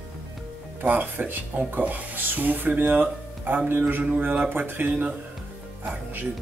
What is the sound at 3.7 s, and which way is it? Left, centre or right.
Music, right.